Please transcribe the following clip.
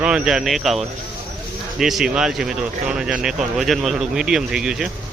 3051. દેશી માલ છે મિત્રો, 3051. વજનમાં થોડુંક મીડિયમ થઈ ગયું છે.